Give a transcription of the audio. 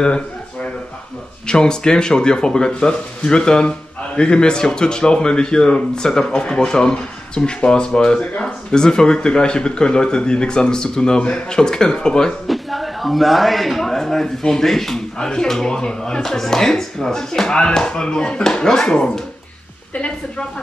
Chongs Game Show, die er vorbereitet hat. Die wird dann regelmäßig auf Twitch laufen, wenn wir hier ein Setup aufgebaut haben. Zum Spaß, weil wir sind verrückte, reiche Bitcoin-Leute, die nichts anderes zu tun haben. Schaut gerne vorbei. Nein, nein, nein, die Foundation. Alles verloren, alles verloren. Das ist ernst krass. Okay. Alles verloren. Hörst du? Der letzte Drop.